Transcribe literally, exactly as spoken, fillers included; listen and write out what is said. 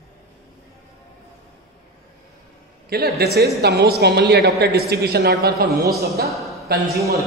Clear? This is the most commonly adopted distribution network for most of the consumer.